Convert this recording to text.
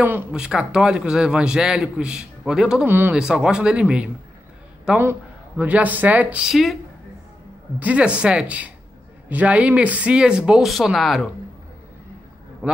Os católicos, os evangélicos, odeiam todo mundo, eles só gostam dele mesmo. Então, no dia 7, 17, Jair Messias Bolsonaro.